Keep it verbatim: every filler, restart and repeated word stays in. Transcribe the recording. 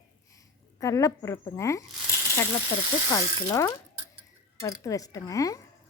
கடலப்பருப்புங்க, கடலைப்பருப்பு கால் கிலோ வறுத்து வச்சிட்டேங்க.